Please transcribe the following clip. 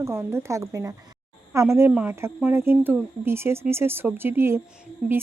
গন্ধ থাকবে না। আমাদের মা ঠাকুমারা কিন্তু বিশেষ বিশেষ সবজি দিয়ে।